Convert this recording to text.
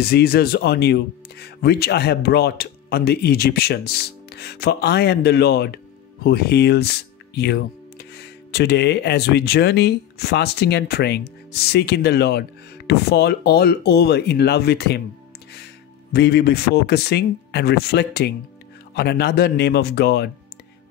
Diseases on you, which I have brought on the Egyptians. For I am the Lord who heals you. Today, as we journey fasting and praying, seeking the Lord to fall all over in love with Him, we will be focusing and reflecting on another name of God.